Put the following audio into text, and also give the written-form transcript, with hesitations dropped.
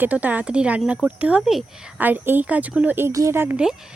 তো তাড়াতাড়ি রান্না করতে হবে, আর এই কাজগুলো এগিয়ে রাখলে।